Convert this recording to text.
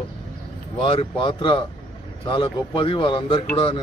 వారి పాత్ర చాలా గొప్పది. వారందరికీ కూడా.